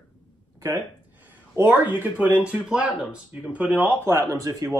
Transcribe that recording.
Okay? Or you could put in two platinums. You can put in all platinums if you want.